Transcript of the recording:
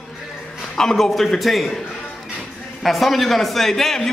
I'm gonna go 315. Now some of you are gonna say, damn, you